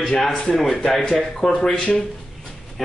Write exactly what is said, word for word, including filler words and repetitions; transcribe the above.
Johnston with Ditech Corporation.